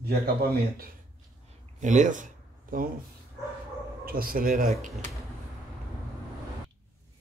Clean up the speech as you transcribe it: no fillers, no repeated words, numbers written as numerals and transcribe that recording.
De acabamento. Beleza? Então, deixa eu acelerar aqui.